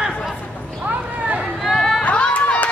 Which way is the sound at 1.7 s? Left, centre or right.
Centre.